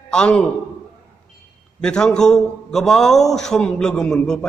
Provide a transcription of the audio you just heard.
आं बिथांखौ गोबाव सम लोगो मोनबोबाय।